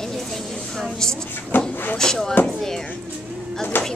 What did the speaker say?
Anything you post will show up there. Other people.